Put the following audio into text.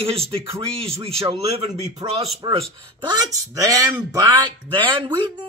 His decrees we shall live and be prosperous. That's them back then. We